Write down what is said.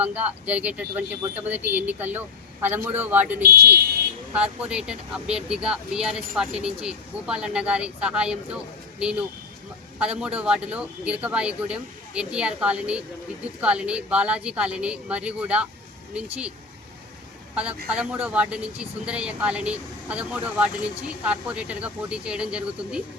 జరిగేటటువంటి మొట్టమొదటి ఎన్నికల్లో 13వ వార్డు నుంచి కార్పొరేటర్ అభ్యర్థిగా బీఆర్ఎస్ పార్టీ నుంచి భూపాలన్న గారి సహాయంతో నేను 13వ వార్డులో గిరకబాయిగూడెం, ఎన్టీఆర్ కాలనీ, విద్యుత్ కాలనీ, బాలాజీ కాలనీ, మర్రిగూడ నుంచి 13వ వార్డు నుంచి సుందరయ్య కాలనీ 13వ వార్డు నుంచి కార్పొరేటర్గా పోటీ చేయడం జరుగుతుంది.